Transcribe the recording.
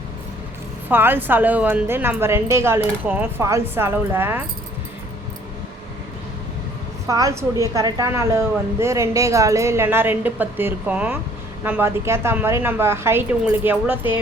Falls அளவு வந்து நம்ம 2.25 இருக்கும். ஃபால்ஸ் அளவில் ஃபால்ஸ் உடைய கரெக்டான அளவு வந்து 2.25 இல்லைன்னா 2.10 இருக்கும். நம்ம அதுக்கேற்ற மாதிரி நம்ம ஹைட் உங்களுக்கு எவ்வளோ தேவை.